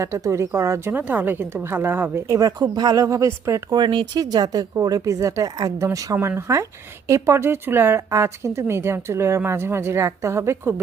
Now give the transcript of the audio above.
তৈরি করার জন্য, তাহলে কিন্তু ভালো হবে। এবার খুব ভালোভাবে স্প্রেড করে নিয়েছি যাতে করে পিৎজাটা একদম সমান হয়। এই পর্যায়ে চুলার আঁচ কিন্তু মিডিয়াম টু লোয়ের মাঝামাঝি রাখতে হবে, খুব।